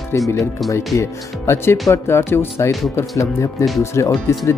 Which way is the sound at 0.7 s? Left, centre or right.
Left.